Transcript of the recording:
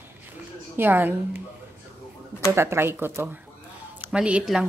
Yan. Ito, tatry ko to. Maliit lang.